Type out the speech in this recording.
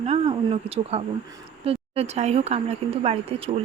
না, অন্য কিছু খাবো। তো যাই হোক, আমরা কিন্তু বাড়িতে চলে।